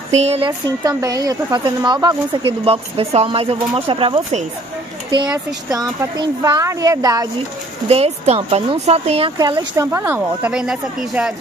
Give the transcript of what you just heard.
Tem ele assim também, eu tô fazendo uma bagunça aqui do box, pessoal, mas eu vou mostrar pra vocês. Tem essa estampa, tem variedade de estampa. Não só tem aquela estampa não, ó. Tá vendo essa aqui já